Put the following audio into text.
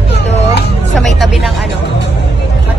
Dito sa may tabi ng ano,